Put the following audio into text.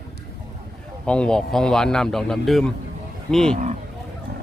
ของหวอกของหวานน้ำดอกน้ำดื่ม มี